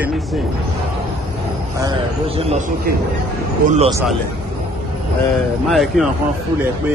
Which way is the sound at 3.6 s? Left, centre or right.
Centre.